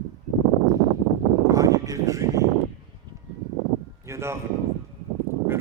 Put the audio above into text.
Kochani pielgrzymi, niedawno.